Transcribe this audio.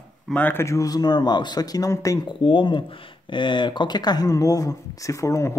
Marca de uso normal. Isso aqui não tem como. Qualquer carrinho novo, se for um